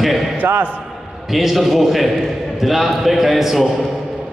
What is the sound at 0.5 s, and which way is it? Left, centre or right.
Speech, right.